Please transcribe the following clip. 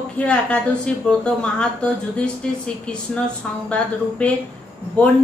একাদশী ব্রত মাহাত্ম্য যুধিষ্ঠির শ্রীকৃষ্ণ সংবাদ রূপে।